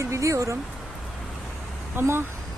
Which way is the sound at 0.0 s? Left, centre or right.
Right.